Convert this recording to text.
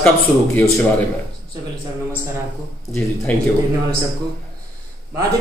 कब शुरू किए उसके बारे में? सबसे पहले सर नमस्कार आपको। जी जी, thank you. देखने वाले सबको। बात।